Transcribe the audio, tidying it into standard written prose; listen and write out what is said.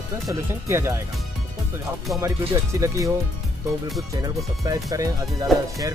उसका सोल्यूशन किया जाएगा। उसको आपको हमारी वीडियो अच्छी लगी हो तो बिल्कुल चैनल को सब्सक्राइब करें, ज़्यादा से ज़्यादा शेयर।